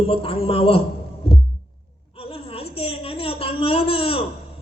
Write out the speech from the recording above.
มเอาตังค์มาวะ เอาแล้วหาลิเกยังไงไม่เอาตังค์มาแล้วนะ